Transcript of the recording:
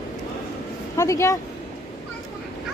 Hadi gel.